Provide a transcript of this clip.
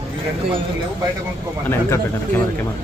ఈ రెండు పంచులు లేవు, బయట కొనుక్కోమని. అన్న వెనకాల పెట్టాను కెమెరా.